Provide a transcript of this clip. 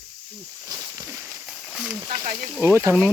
โอ้ยทางนู้น